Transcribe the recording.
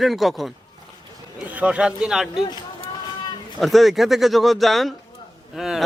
কখন? 6-7 দিন 8 দিন। অর্থাৎ এখান থেকে যখন যান। হ্যাঁ।